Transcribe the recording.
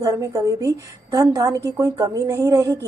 घर में कभी भी धन धान्य की कोई कमी नहीं रहेगी।